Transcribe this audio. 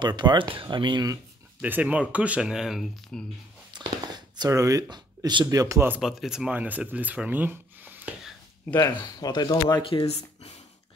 Upper part. I mean, they say more cushion and sort of it should be a plus, but it's a minus, at least for me. Then what I don't like is